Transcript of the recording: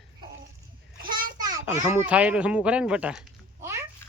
અને હમું થાય એટલે હમું કરે ને બટા.